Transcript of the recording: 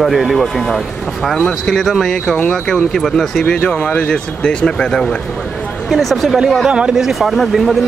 Are really working hard. Farmers के लिए तो मैं ये कहूँगा कि उनकी बदनसीबी है जो हमारे जैसे देश में पैदा हुआ है। के लिए सबसे पहली बात है, हमारे देश के फार्मर्स दिन ब दिन।